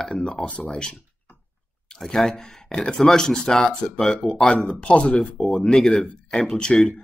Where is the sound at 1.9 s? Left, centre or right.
Centre.